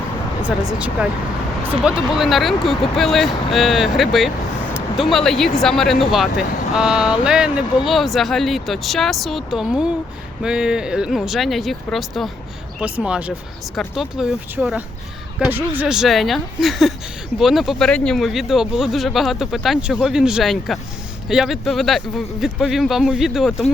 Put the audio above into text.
Зараз зачекай. В суботу були на ринку і купили гриби. Думали їх замаринувати, але не було взагалі-то часу, тому ми, ну, Женя їх просто посмажив з картоплею вчора. Кажу вже Женя, бо на попередньому відео було дуже багато питань, чого він Женька. Я відповім вам у відео, тому.